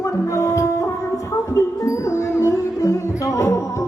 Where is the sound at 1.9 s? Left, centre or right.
Left.